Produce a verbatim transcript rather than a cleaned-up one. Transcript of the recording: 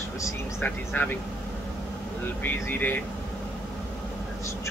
It seems that he's having a little busy day. That's.